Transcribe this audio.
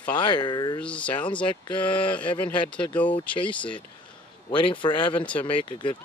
Fires. Sounds like Evan had to go chase it. Waiting for Evan to make a good